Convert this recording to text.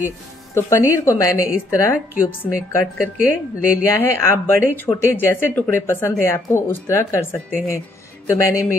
तो पनीर को मैंने इस तरह क्यूब्स में कट करके ले लिया है। आप बड़े छोटे जैसे टुकड़े पसंद है आपको उस तरह कर सकते हैं। तो मैंने